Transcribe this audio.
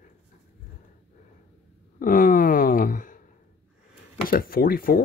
What's that, 44?